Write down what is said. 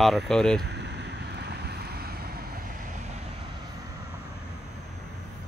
Powder coated.